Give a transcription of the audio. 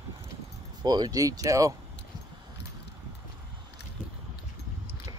For the detail.